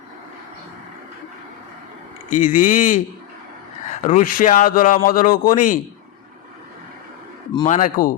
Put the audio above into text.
ఇది ఋష్యాదుల మొదలుకొని మనకు.